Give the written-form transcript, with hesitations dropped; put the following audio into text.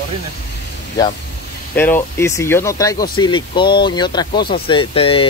Rines. Ya. Pero, ¿y si yo no traigo silicón y otras cosas, te